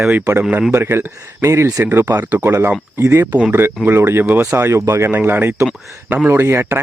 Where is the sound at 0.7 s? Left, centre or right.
Right.